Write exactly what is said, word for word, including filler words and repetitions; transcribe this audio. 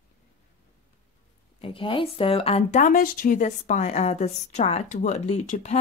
Okay, so and damage to this spine, uh, this tract would lead to